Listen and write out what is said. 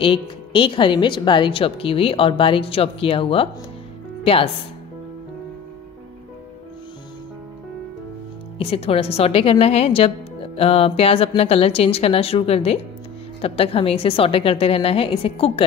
एक हरी मिर्च बारीक चॉप की हुई और बारीक चॉप किया हुआ प्याज। इसे थोड़ा सा सौटे करना है। जब प्याज अपना कलर चेंज करना शुरू कर दे तब तक हमें इसे सौटे करते रहना है, इसे कुक।